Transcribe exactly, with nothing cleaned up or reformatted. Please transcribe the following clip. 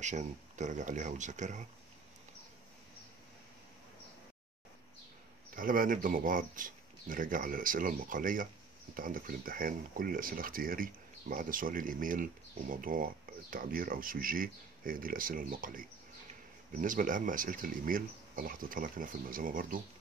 عشان تراجع عليها وتذاكرها. تعالى بقى نبدأ مع بعض نراجع على الأسئلة المقالية. أنت عندك في الامتحان كل الأسئلة اختياري ما عدا سؤال الإيميل وموضوع التعبير أو sujet، هي دي الأسئلة المقالية. بالنسبة لأهم أسئلة الإيميل أنا حاططها لك هنا في الملزمة برضو.